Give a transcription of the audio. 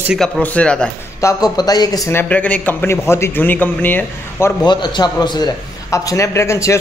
का प्रोसेसर आता है। तो आपको पता ही है कि स्नैपड्रैगन एक कंपनी बहुत ही जूनी कंपनी है और बहुत अच्छा प्रोसेसर है। आप स्नैपड्रैगन 600।